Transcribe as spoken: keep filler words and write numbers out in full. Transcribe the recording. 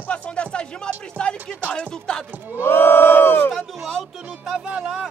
Equação dessa rima freestyle que dá resultado. No estado alto não tava lá.